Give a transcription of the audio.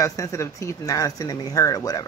Have sensitive teeth and I understand they may hurt or whatever.